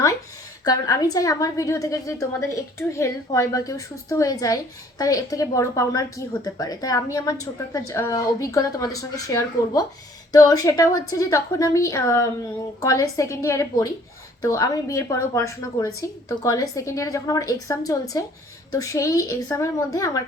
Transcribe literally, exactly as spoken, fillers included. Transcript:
নয়, কারণ আমি চাই আমার ভিডিও থেকে যদি তোমাদের একটু হেল্প হয় বা কেউ সুস্থ হয়ে যায়, তাহলে এর থেকে বড় পাওনার কি হতে পারে। তাই আমি আমার ছোট্ট একটা অভিজ্ঞতা তোমাদের সঙ্গে শেয়ার করব। তো সেটা হচ্ছে যে তখন আমি কলেজ সেকেন্ড ইয়ারে পড়ি। তো আমি বিয়ের পরেও পড়াশোনা করেছি। তো কলেজ সেকেন্ড ইয়ারে যখন আমার এক্সাম চলছে, তো সেই এক্সামের মধ্যে আমার